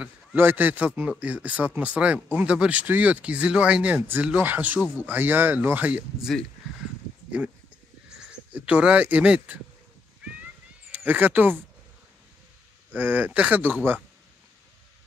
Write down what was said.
לא הייתה יציאת מצרים, הוא מדבר שטויות, כי זה לא העניין, זה לא חשוב, היה, לא היה, זה תורה אמת. כתוב, אתן לך דוגמה.